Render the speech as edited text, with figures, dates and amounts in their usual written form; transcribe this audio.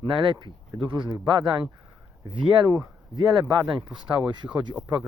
Najlepiej. Według różnych badań, wiele badań powstało, jeśli chodzi o program.